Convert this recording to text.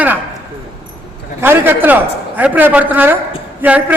కార్యకర్తలు అభిప్రాయపడుతున్నారు. ఈ అభిప్రాయం.